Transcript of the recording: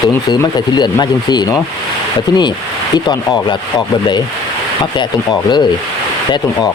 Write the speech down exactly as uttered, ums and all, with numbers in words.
ตัวหนังสือมันก็สิเลื่อนมาจังซี่เนาะแต่ที่นี่ที่ตอนออกล่ะออกแบบไหนเขาแตะตรงออกเลย แตะตรงออก.